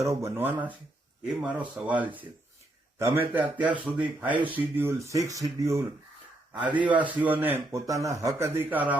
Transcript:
બનવાના છે? એ મારો સવાલ છે. તમે તે અત્યાર સુધી 5 શિડ્યુલ, 6 શિડ્યુલ, આદિવાસીઓને પોતાના હક અધિકાર.